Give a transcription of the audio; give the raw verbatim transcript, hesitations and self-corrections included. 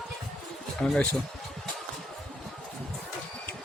Ayan guys, oh.